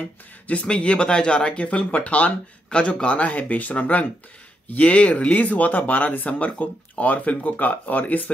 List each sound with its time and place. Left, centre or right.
0.5 s speech: left